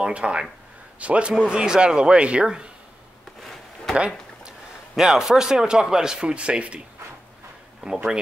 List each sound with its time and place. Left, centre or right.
0.0 s a man's voice: right
1.3 s speech: centre
3.9 s a sound: right
4.9 s speech: centre; by 6.8 s right
7.8 s speech: right